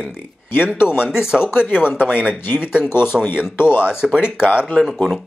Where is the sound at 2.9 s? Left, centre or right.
Left.